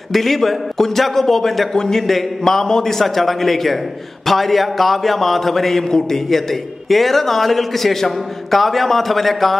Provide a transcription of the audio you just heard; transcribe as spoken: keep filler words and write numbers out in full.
ദിലീപ് കുഞ്ചാക്കോ ബോബന്റെ കുഞ്ഞിന്റെ മാമോദിസ ചടങ്ങിലേക്ക് ഭാര്യ കാവ്യ മാധവനെയും കൂട്ടി എത്തി. ഏറെ നാളുകൾക്ക് ശേഷം കാവ്യ മാധവനെ.